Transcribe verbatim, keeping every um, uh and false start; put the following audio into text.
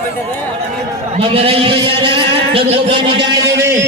मगर सबको पानी जाए।